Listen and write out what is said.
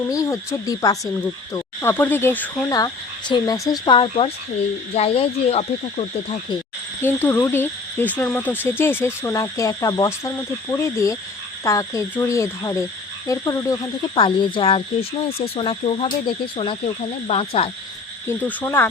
তুমিই হচ্ছে দীপা সেনগুপ্ত। অপরদিকে সোনা সেই মেসেজ পাওয়ার পর সেই জায়গায় গিয়ে অপেক্ষা করতে থাকে, কিন্তু রুডি কৃষ্ণর মতো সেজে এসে সোনাকে একটা বস্তার মধ্যে পুরে দিয়ে তাকে জড়িয়ে ধরে। এরপর রুডি ওখান থেকে পালিয়ে যায়, আর কৃষ্ণ এসে সোনাকে ওভাবে দেখে সোনাকে ওখানে বাঁচায়। কিন্তু সোনা